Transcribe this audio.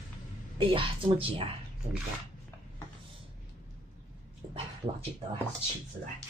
哎呀，这么紧啊，这个拿剪刀还是钳子来？